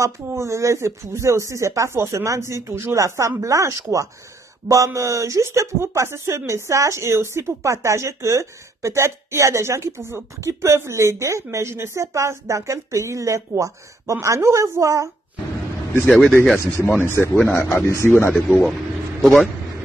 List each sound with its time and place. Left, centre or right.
0.0 s speech: right
16.1 s speech: centre
17.0 s speech: left
17.3 s speech: centre
17.6 s speech: left
18.3 s speech: centre